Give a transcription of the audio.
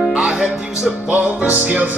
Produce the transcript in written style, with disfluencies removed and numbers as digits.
I have used up all the skills.